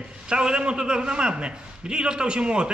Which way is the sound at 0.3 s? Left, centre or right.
Right.